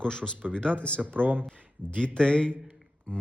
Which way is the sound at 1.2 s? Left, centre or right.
Right.